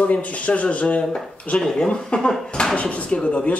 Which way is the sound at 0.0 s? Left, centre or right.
Left.